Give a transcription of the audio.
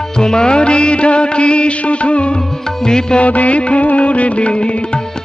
তোমারই ডাকি শুধু বিপদে পড়লে।